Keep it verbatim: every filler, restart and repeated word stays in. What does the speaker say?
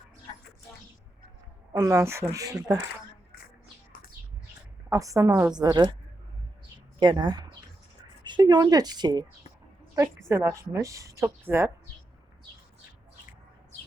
Ondan sonra şurada aslan ağızları gene. Şu yonca çiçeği. Pek güzel açmış. Çok güzel.